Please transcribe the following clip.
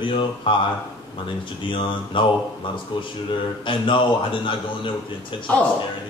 Video. Hi, my name is Jidion. No, I'm not a school shooter. And no, I did not go in there with the intention of scaring.